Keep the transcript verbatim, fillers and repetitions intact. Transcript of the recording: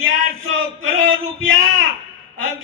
અગિયારસો કરોડ રૂપિયા.